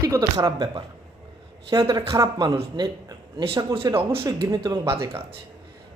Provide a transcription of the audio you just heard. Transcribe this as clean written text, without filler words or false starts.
ব্যক্তিগত খারাপ ব্যাপার, সে হয়তো একটা খারাপ মানুষ, নেশা করছে, এটা অবশ্যই ঘৃণিত এবং বাজে কাজ।